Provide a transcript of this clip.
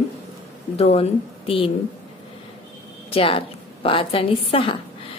2, 3, 4, 5 आणि 6.